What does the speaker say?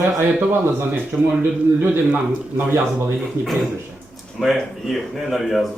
Ви агітували за них, чому люди нам нав'язували їхні прізвища? Ми їх не нав'язували.